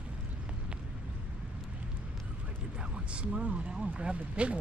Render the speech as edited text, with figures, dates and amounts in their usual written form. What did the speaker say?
I did that one slow. That one grabbed a big one.